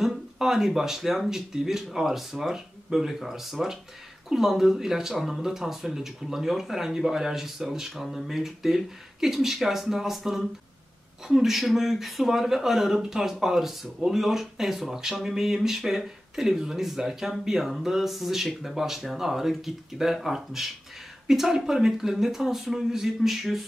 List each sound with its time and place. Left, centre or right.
0.4 s speech: centre